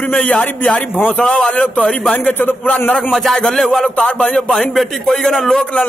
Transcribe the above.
में यारी बिहारी भोसड़ा वाले लोग तोहरी बहन के चोदो पूरा नरक मचाए गले हुआ लोग। तोहार बहन बहन बेटी कोई ना लोक।